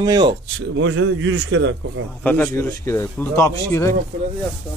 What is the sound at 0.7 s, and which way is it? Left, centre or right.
A man's voice, right.